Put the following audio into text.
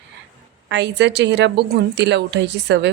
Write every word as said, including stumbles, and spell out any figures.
आईचा चेहरा बघून तिला उठायची सवय.